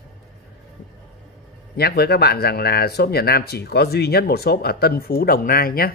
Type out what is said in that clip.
Nhắc với các bạn rằng là shop Nhật Nam chỉ có duy nhất một shop ở Tân Phú, Đồng Nai nhé.